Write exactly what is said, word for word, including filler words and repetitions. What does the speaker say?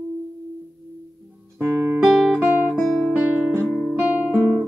(no speech)